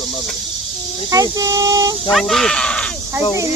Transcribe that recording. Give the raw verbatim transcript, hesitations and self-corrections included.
화이팅! 자, 우리, 자, 우리.